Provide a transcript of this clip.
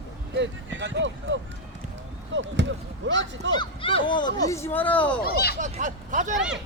또, 또, 또, 그렇지, 또, 또. 성환아, 밀리지 마라. 또, 가져야.